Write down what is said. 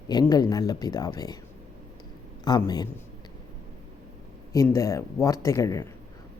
எங்கள் நல்ல பிதாவே, ஆமேன். இந்த வார்த்தைகள்.